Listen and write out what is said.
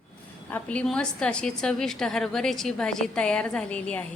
आपली मस्त अशी चविष्ट हरभऱ्याची भाजी तयार झालेली आहे.